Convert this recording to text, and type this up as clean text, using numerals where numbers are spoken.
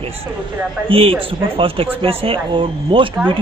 ये एक super fast express है और मोस्ट।